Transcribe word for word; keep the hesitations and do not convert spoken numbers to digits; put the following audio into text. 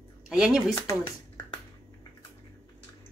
А я не выспалась.